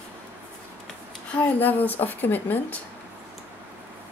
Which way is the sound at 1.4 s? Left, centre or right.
Left.